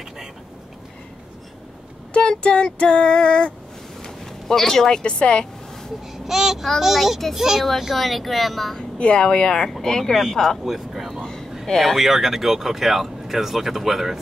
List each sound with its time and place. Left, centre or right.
2.1 s female singing: left
4.0 s a sound: centre
5.0 s female singing: left
6.2 s speech: centre
8.9 s female singing: left
10.3 s speech: centre
10.6 s speech: centre